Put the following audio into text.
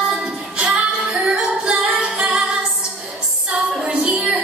Had her a blast. Sophomore year.